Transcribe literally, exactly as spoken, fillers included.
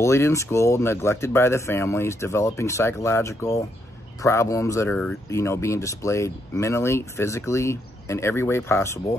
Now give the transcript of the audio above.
Bullied in school, neglected by the families, developing psychological problems that are, you know, being displayed mentally, physically, in every way possible.